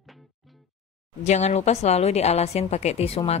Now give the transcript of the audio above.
Jangan lupa selalu dialasin pakai tisu.